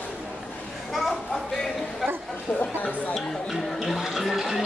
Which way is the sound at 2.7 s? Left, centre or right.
Left.